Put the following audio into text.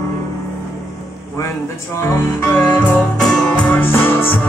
When the trumpet of the Lord shall sound.